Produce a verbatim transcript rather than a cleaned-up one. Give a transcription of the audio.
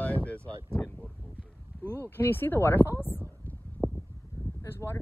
There's like ten waterfalls there. Ooh, can you see the waterfalls? There's water.